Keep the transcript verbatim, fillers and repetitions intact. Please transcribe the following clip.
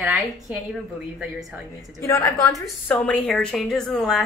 And I can't even believe that you're telling me to do You know what? I've gone through so many hair changes in the last